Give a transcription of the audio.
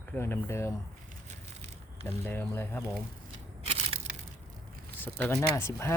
เครื่องเดิมๆเดิมๆเลยครับผม สเตอร์หน้า 15